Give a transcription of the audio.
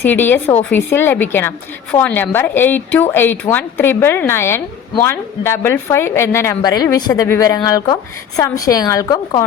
ICDS ഓഫീസിൽ ലഭിക്കണം. Phone number 8281999155 എന്ന നമ്പറിൽ വിശദവിവരങ്ങൾക്കും സംശയങ്ങൾക്കും.